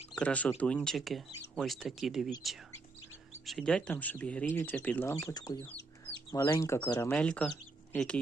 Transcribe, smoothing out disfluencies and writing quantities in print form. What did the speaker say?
Красотунчики, ось такі, дивіться. Сидять там собі, гріються під лампочкою. Маленька карамелька, якій